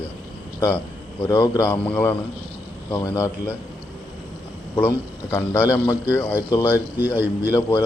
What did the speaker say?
കേട്ടോ. ഓരോ ഗ്രാമങ്ങളാണ് തമിഴ്നാട്ടിലെ. ഇപ്പോഴും കണ്ടാൽ നമുക്ക് 1950-ലെ പോലെ.